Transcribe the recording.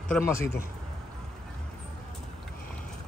Tres masitos.